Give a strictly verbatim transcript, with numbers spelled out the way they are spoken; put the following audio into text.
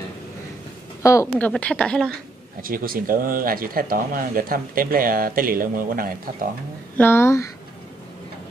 Ồ, cái bắt thay tỏ hay là? À chị cô xin cái à chị thay tỏ mà cái thăm tem lệ tê lì là mưa con này thay tỏ. Lo.